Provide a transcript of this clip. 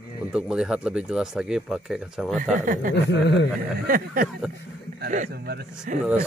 Untuk melihat lebih jelas lagi pakai kacamata. Narasumber.